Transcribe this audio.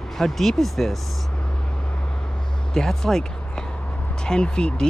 How deep is this? That's like 10 feet deep.